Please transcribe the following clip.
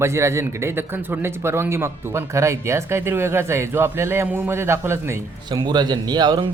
संभाजीराजांकडे दख्खन सोडण्याची परवानगी मागतो. पण खरा इतिहास काहीतरी वेगळाच आहे, जो आपल्याला या मूवीमध्ये दाखवलाच नाही. शंभूराजांनी औरंगजेब.